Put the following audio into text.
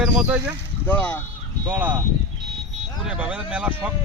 এর মতো এই যে দড়া। দড়া। ওরে বাবা, মেলা শক্ত।